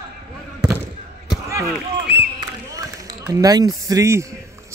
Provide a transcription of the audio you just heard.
9-3.